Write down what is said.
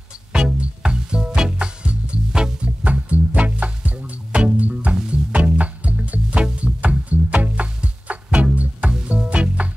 (no speech)